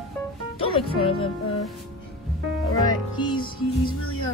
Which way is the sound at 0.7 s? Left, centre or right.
Centre.